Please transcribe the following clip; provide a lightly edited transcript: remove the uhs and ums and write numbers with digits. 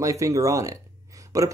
My finger on it. But